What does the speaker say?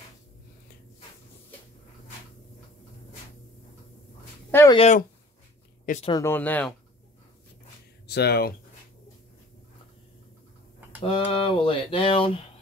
There we go. It's turned on now. So, we'll lay it down.